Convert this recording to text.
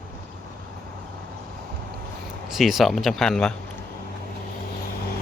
สี่สอบมันจักพันวะ?